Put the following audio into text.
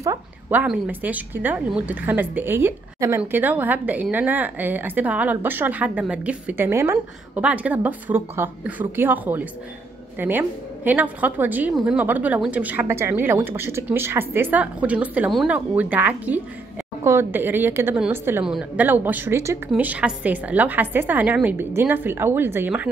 واعمل مساج كده لمدة 5 دقايق. تمام كده. وهبدا ان أنا اسيبها على البشرة لحد ما تجف تماما، وبعد كده بفركها، افركيها خالص. تمام. هنا في الخطوة دي مهمة برضو، لو انت مش حابة تعملي، لو انت بشرتك مش حساسة، خدي نص ليمونه وادعكي حركات دائريه كده من نص ليمونه. ده لو بشرتك مش حساسة. لو حساسة هنعمل بايدينا في الأول زي ما إحنا.